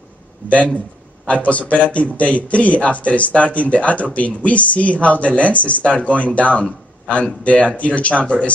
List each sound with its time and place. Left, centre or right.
1.2 s a man's voice: left